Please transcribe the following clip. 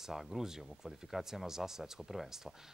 Sa Gruzijom u kvalifikacijama za svetsko prvenstvo.